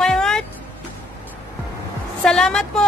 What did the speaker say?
My heart. Salamat po.